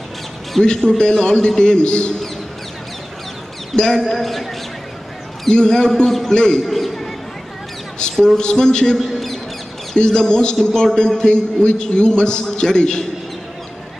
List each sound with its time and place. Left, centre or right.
0.7 s a man's voice: centre
3.7 s a man's voice: centre
5.5 s a man's voice: centre
6.6 s a sound: centre
8.4 s a man's voice: centre
8.9 s mouse: centre
9.9 s a man's voice: centre